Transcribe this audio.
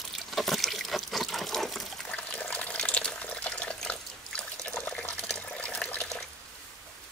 (no speech)